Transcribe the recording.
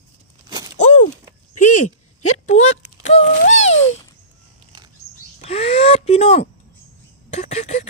โอ้ พี่ เห็ดปวก โอ้ย พาดพี่น้อง คักคักคัก